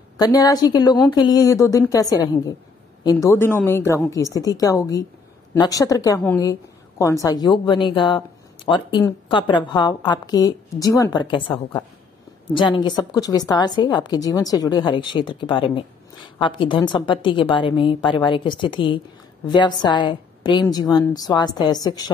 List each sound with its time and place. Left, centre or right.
0.2 s a woman's voice: centre
12.5 s a woman's voice: centre